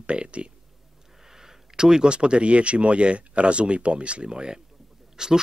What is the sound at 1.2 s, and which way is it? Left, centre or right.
Speech, centre.